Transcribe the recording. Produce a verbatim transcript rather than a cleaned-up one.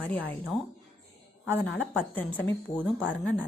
மாதிரி ஆகிடும். அதனால் பத்து நிமிஷமே போதும். பாருங்கள்.